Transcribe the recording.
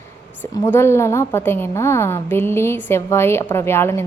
முதல்லலாம் பார்த்திங்கன்னா வெள்ளி, செவ்வாய், அப்புறம் வியாழன்.